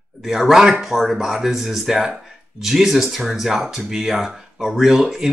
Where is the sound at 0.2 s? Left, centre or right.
Centre.